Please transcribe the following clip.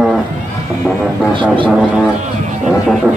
Tendangan besar Salomo untuk.